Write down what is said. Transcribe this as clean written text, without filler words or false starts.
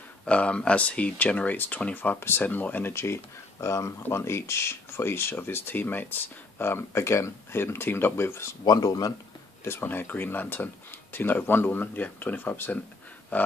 as he generates 25% more energy for each of his teammates. Again, him teamed up with Wonder Woman, this one here, Green Lantern, teamed up with Wonder Woman, yeah, 25%.